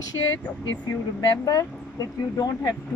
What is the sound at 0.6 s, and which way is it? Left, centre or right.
Speech, left.